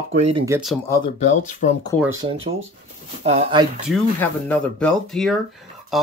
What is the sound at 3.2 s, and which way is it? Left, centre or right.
Speech, right.